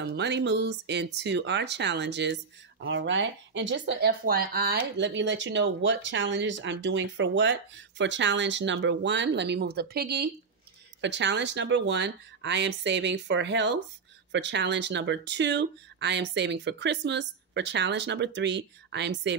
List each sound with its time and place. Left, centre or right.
0.0 s speech: right